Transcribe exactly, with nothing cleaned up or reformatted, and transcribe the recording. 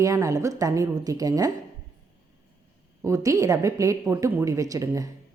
தேவையான அளவு தண்ணீர் ஊற்றிக்கங்க. ஊற்றி இதை அப்படியே பிளேட் போட்டு மூடி வச்சுடுங்க.